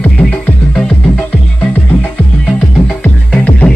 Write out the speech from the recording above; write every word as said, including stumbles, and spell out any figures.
(no speech)